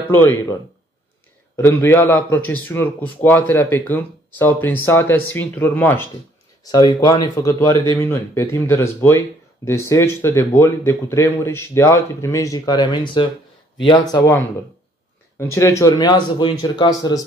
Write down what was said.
Ploilor, rânduiala procesiunilor cu scoaterea pe câmp sau prin sate a sfintelor moaște sau icoane făcătoare de minuni, pe timp de război, de secetă, de boli, de cutremure și de alte primejdii care amenință viața oamenilor. În cele ce urmează voi încerca să răspund.